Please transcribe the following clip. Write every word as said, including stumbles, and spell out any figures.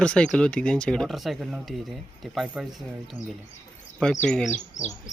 Motorcycle होती का त्यांच्याकडे? मोटरसायकल नव्हती इथे, ते पायपायच इथून गेले. पायी पायी गेले. हो.